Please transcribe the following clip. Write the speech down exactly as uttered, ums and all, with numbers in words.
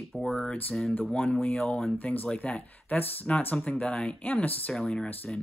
Boards and the one wheel and things like that. That's not something that I am necessarily interested in.